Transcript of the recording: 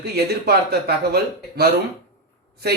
எதிர்பார்த்த தகவல் வரும்.